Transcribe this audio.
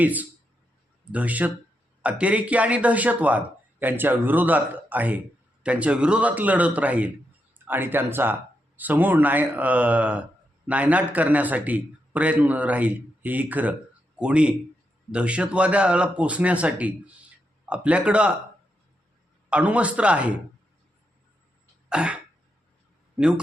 दहशत, अतिरेकी आणि दहशतवाद यांच्या विरोधात आहे, त्यांच्या विरोधात लढत राहील आणि त्यांचा समूळ नायनाट करण्यासाठी प्रयत्न राहील, हेही खरं. कोणी दहशतवाद्याला पोचण्यासाठी आपल्याकडं अणुअस्त्र आहे.